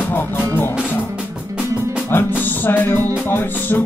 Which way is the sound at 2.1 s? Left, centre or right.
Left.